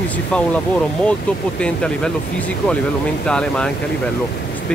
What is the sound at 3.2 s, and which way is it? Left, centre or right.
Speech, centre.